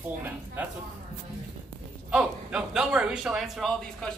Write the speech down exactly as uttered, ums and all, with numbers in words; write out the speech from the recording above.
Full mouth. That's what. Oh, no, don't worry. We shall answer all these questions.